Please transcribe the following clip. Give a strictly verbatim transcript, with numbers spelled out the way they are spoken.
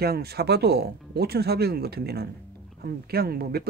그냥 사봐도 오천사백 원 같으면은 한 그냥 뭐 몇 번.